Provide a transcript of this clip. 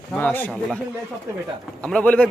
মাশাআল্লাহ। সবচেয়ে বেটার। আমরা বলি ভাই।